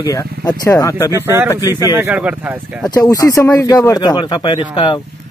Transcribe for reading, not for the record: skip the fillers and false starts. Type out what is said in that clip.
गया। अच्छा। हाँ, तभी से तकलीफ ही है। गड़बड़ था इसका। अच्छा, उसी समय गड़बड़ था पैर इसका।